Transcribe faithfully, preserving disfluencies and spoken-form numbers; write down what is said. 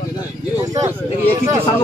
देखिए, एक ही किसान।